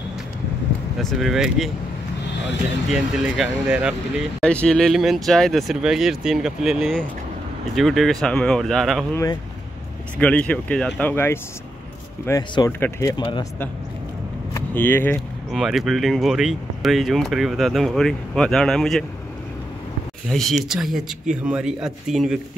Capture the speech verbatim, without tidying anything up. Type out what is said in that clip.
दस रुपए की। और जयंती जयंती लेकर आऊँ दयाराम के लिए। गाइस ये ले ली मैंने चाय दस रुपए की, तीन कप ले लिए। जूटे के सामने और जा रहा हूँ मैं, इस गली से होके जाता हूँ गाइस मैं, शॉर्टकट है हमारा रास्ता। ये है हमारी बिल्डिंग वो रही, रही जूम करके बता दूँ वो रही, वहाँ जाना है मुझे। गाइस ये चाय आ चुकी है हमारी आज तीन व्यक्ति।